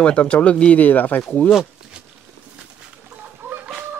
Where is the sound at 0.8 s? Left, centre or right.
Left.